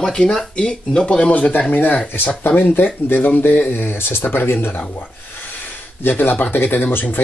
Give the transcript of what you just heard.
Máquina y no podemos determinar exactamente de dónde se está perdiendo el agua, ya que la parte que tenemos inferior.